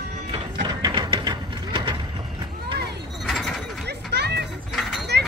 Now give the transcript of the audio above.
There's spiders.